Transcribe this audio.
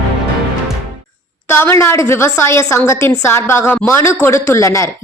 தமிழ்நாடு விவசாய சங்கத்தின் சார்பாக மனு கொடுத்துள்ளனர்.